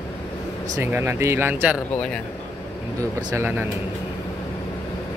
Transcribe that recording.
Sehingga nanti lancar pokoknya untuk perjalanan.